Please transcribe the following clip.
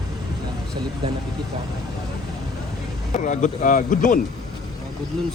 Salipdan na kita. Good noon. Good noon.